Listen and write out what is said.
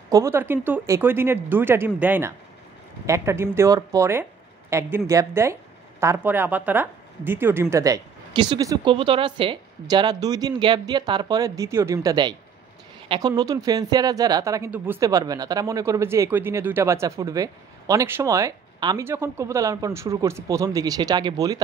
কবুতর কিন্তু একই দিনে দুইটা ডিম দেয় না, একটা ডিম দেওয়ার পরে একদিন গ্যাপ দেয়, তারপরে আবার তারা দ্বিতীয় ডিমটা দেয়। কিছু কিছু কবুতর আছে যারা 2 দিন গ্যাপ দিয়ে তারপরে দ্বিতীয় ডিমটা দেয়। এখন নতুন ফেন্সিয়াররা যারা, তারা কিন্তু বুঝতে পারবে না, তারা মনে করবে যে একই দিনে দুইটা বাচ্চা ফুটবে। অনেক সময় আমি যখন কবুতর লালন পালন শুরু করছি প্রথম দিকে, সেটা আগে বলি।